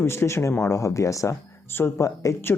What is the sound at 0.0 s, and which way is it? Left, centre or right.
Speech, left.